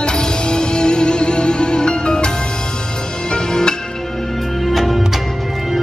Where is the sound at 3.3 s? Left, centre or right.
Left.